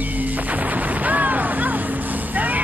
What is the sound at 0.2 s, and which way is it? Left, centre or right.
Music, right.